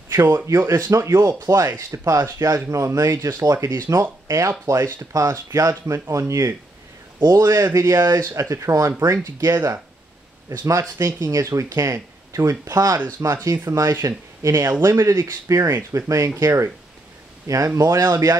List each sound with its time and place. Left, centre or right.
0.1 s speech: right
1.9 s speech: right
13.2 s speech: right
17.7 s speech: right